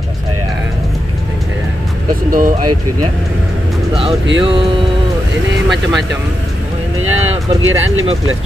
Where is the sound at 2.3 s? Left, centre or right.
Right.